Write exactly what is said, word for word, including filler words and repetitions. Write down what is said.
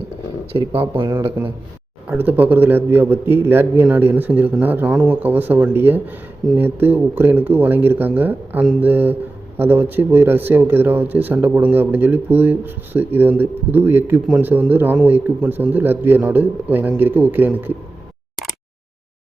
சரி, பார்ப்போம் என்ன நடக்குன்னு. அடுத்து பார்க்குறது லாத்வியா பற்றி. லாட்வியா நாடு என்ன செஞ்சுருக்குன்னா, இராணுவ கவச வண்டியை நேற்று உக்ரைனுக்கு வழங்கியிருக்காங்க. அந்த அதை வச்சு போய் ரஷ்யாவுக்கு எதிராக வச்சு சண்டை போடுங்க அப்படின்னு சொல்லி புது இது வந்து புது எக்யூப்மெண்ட்ஸை வந்து, இராணுவ எக்யூப்மெண்ட்ஸ் வந்து லாத்வியா நாடு வழங்கியிருக்கு உக்ரைனுக்கு.